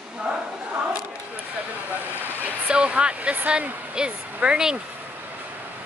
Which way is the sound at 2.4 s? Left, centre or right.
Centre.